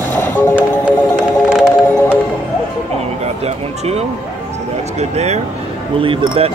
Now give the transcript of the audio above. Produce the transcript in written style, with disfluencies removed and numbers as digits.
And we got that one too. So that's good there. We'll leave the bet.